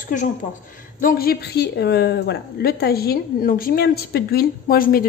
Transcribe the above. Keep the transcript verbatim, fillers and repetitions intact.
Ce que j'en pense. Donc j'ai pris euh, voilà, le tagine. Donc j'ai mis un petit peu d'huile. Moi je mets de